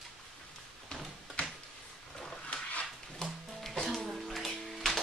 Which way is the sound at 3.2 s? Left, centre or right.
Centre.